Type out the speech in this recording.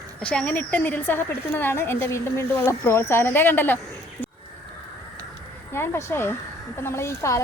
പക്ഷേ അങ്ങനെ ഇട്ട് നിരുത്സാഹപ്പെടുത്തുന്നതാണ് എന്റെ വീണ്ടും വീണ്ടുമുള്ള പ്രോത്സാഹനം. ദേ കണ്ടല്ലോ ഞാൻ. പക്ഷേ ഇപ്പം നമ്മൾ ഈ കാല